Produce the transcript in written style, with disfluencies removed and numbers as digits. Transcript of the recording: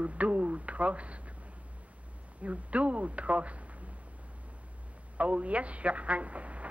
You do trust me. You do trust me. Oh, yes, Your Highness.